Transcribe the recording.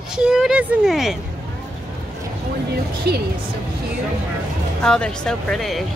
Cute, isn't it? Oh, little kitty is so cute. Oh, they're so pretty.